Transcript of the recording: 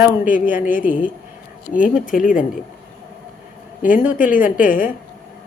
ఉండేవి అనేది ఏమి తెలియదండి. ఎందుకు తెలియదంటే.